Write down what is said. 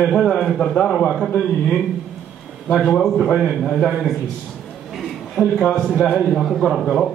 Injineeradaani dardaaran waa ka dhan yihiin, laakiin waa u ducaynaynaa Ilaahay idankiisa. Xilkaas Ilaahay ha ku garab galo.